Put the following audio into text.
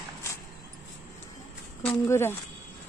గోంగూర.